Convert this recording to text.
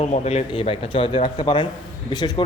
মডেলের এই বাইকটা চয়েসে রাখতে পারেন। বিশেষ করে।